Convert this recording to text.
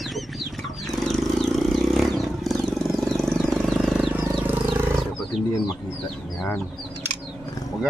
Dapat hindi yan makita. Yan. Huwag.